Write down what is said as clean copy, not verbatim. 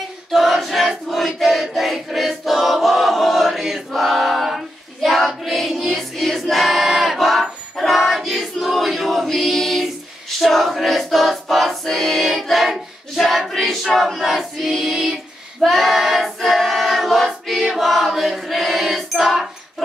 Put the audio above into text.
Торжествуйте день Христового Різдва, як приніс із неба радісную вість, що Христос Спаситель вже прийшов на світ. Весело співали Христа.